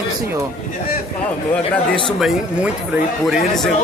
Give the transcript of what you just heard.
Do senhor. Eu agradeço bem, muito por eles.